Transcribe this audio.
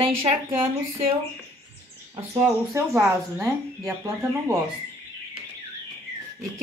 Tá encharcando o seu vaso, né? E a planta não gosta. E